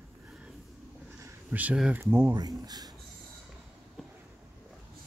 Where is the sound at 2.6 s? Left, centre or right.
Right.